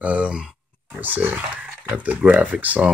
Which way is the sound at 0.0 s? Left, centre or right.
Right.